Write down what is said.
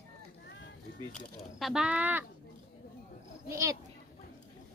I-video ko ah. Taba. Liit.